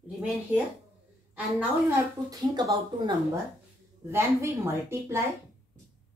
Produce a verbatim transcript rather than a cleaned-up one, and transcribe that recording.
Remain here. And now you have to think about two number. When we multiply,